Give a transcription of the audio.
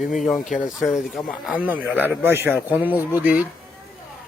1 milyon kere söyledik ama anlamıyorlar. Boş ver, konumuz bu değil.